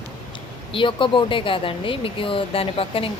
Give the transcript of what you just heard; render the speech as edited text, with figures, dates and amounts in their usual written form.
ఈ ఒక్క బోటే కాదండి, మీకు దాని పక్కన.